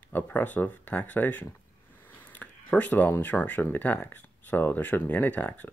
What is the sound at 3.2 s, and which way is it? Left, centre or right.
Speech, left.